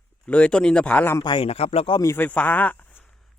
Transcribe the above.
เลยต้นอินทผลัมไปนะครับ แล้วก็มีไฟฟ้า